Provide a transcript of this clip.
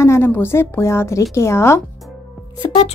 하는 모습 보여드릴게요.